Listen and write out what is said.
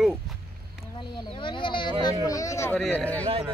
ఎవరు?